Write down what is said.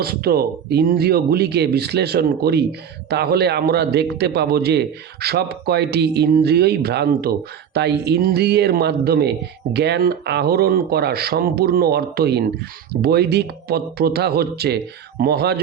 সমস্ত ইন্দ্রিয়গুলিকে বিশ্লেষণ করি, তাহলে আমরা দেখতে পাব যে সব কয়টি ইন্দ্রিয়ই ভ্রান্ত। তাই ইন্দ্রিয়ের মাধ্যমে জ্ঞান আহরণ করা সম্পূর্ণ অর্থহীন। বৈদিক প্রথা হচ্ছে।